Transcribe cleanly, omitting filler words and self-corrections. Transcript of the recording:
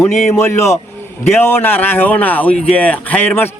উনি মূল্য দেও না রাহেও না, ওই যে খায়ের মাস।